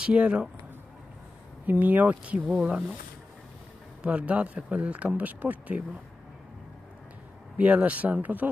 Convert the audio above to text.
Pensiero, i miei occhi volano. Guardate, quello è il campo sportivo. Via Alessandro.